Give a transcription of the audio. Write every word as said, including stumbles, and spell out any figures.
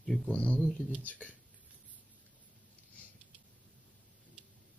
Прикольно выглядит.